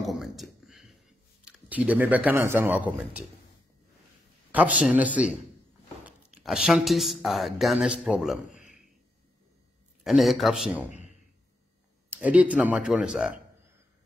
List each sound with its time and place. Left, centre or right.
0.0 s a sound: centre
1.4 s speech: centre
4.5 s a man's voice: centre
8.5 s a sound: left
10.0 s speech: centre
12.1 s speech: centre